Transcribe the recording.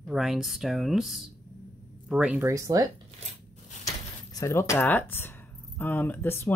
Rhinestones Brighten bracelet. Excited about that. This one.